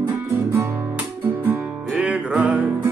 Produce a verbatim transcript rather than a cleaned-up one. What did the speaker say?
Играй.